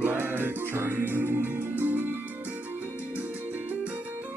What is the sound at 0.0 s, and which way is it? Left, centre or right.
Music, right.